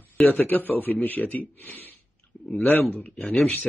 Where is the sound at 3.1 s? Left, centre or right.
Centre.